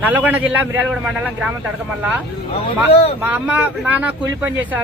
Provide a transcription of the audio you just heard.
నల్లగొండ జిల్లా మిర్యాలగూడ మండలం గ్రామం తడకమల్ల. మా అమ్మ నాన్న కూలి పని చేశారు.